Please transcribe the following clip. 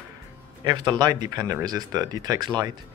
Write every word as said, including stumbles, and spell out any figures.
If the light-dependent resistor detects light,